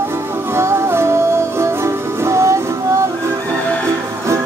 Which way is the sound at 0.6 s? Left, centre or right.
Right.